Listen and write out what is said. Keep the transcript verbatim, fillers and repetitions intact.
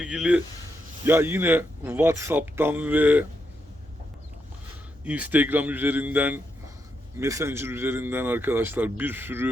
İlgili ya yine WhatsApp'tan ve Instagram üzerinden, Messenger üzerinden arkadaşlar bir sürü.